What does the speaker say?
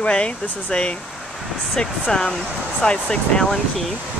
This is a size 6 Allen key.